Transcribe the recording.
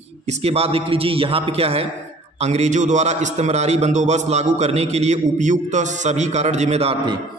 इसके बाद देख लीजिए यहाँ पे क्या है, अंग्रेजों द्वारा इस्तिमरारी बंदोबस्त लागू करने के लिए उपयुक्त सभी कारण जिम्मेदार थे।